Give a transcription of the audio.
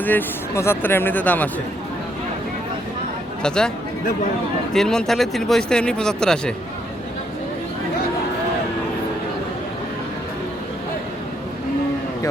75 এমনিতে দাম আসে চাচা, 3 মন থাকলে 3.25 তো এমনি 75 আসে।